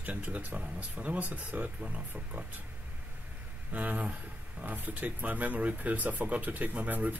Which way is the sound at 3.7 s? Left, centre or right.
Right.